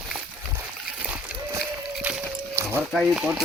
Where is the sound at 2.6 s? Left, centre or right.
Right.